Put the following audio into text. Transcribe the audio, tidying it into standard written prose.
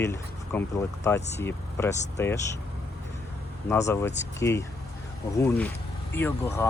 В комплектації Prestige на заводській гумі Йокогама.